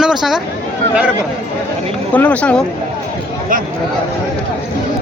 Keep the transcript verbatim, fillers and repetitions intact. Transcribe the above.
Number सांगा, phone number सांगा भाऊ.